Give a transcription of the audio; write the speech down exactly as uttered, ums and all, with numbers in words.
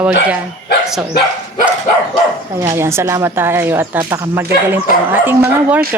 Tawag dyan. So, kaya yan, salamat tayo at uh, baka magagaling po ang ating mga worker.